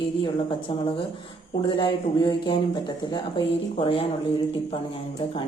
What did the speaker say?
എരിയുള്ള പച്ചമുളക് കൂടുതലായിട്ട് ഉപയോഗിക്കാനും പറ്റത്തില്ല. അപ്പോൾ എരി കുറയാനുള്ള ഒരു ടിപ്പാണ് ഞാനിവിടെ.